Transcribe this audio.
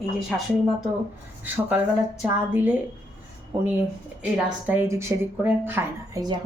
এই যে শাশুড়ি মা তো সকালবেলা চা দিলে উনি এই রাস্তায় এদিক সেদিক করে আর খায় না। এই যে।